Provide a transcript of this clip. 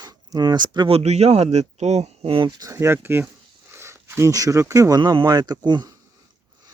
З приводу ягоди, то от, як і інші роки, вона має таку.